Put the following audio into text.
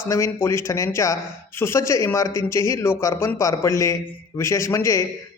नवीन police ठाण्यांच्या सुसज्ज इमारतींचेही लोकार्पण पार पडले. विशेष म्हणजे.